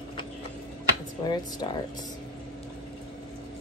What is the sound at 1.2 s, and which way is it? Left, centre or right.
Speech, centre.